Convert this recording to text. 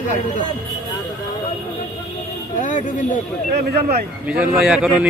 মিজান ভাই এখনো।